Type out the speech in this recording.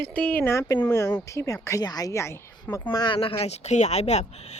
City นะเป็นเมืองที่แบบขยายใหญ่มาก ๆนะคะ ขยายแบบ